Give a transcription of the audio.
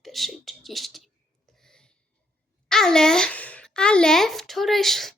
1:30. Ale wczoraj.